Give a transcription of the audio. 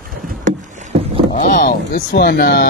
Wow, this one,